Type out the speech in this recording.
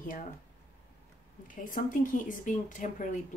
here. Okay, something here is being temporarily